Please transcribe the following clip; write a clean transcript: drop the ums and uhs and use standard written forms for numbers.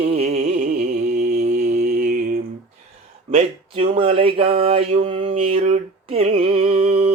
மெச்சுமலை காயும் இருட்டில்.